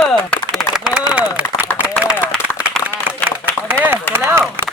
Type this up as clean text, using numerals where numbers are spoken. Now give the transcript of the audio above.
โอเค โอเค เสร็จแล้ว